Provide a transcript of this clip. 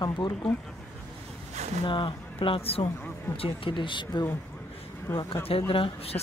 Hamburgu, na placu, gdzie kiedyś była katedra w